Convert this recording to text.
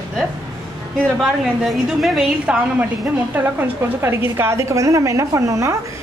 இதில் பாருங்கள், இந்த இதுவுமே வெயில் தாங்க மாட்டேங்குது, முட்டைலாம் கொஞ்சம் கொஞ்சம் கருகிருக்கு. அதுக்கு வந்து நம்ம என்ன பண்ணோம்னா,